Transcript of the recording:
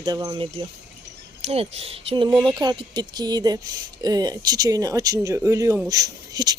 Devam ediyor. Evet, şimdi monokarpit bitkiyi de çiçeğini açınca ölüyormuş. Hiç.